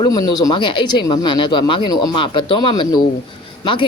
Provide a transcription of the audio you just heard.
လို့မနိုးဆိုမခင်အိတ်ချိန်မမှန်တဲ့အတွက်မခင်တို့အမဘယ်တော့မှမနိုးဘူး။မခင်။